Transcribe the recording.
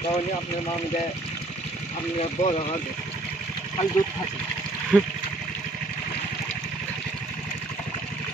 তাহলে আপনার মামকে আপনার বড় হবে, খালি দুধ খাচ্ছে।